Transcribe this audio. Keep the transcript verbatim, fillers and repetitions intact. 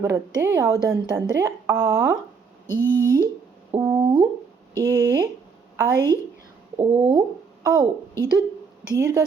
ಬರುತ್ತೆ. ಯಾವುದಂತಂದರೆ ಆ, E, uh, A, I, O, ಔ. ಇದು ದೀರ್ಘ.